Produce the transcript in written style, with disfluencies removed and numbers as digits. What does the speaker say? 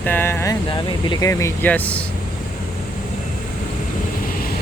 Ay, dami. Bili kayo medyas.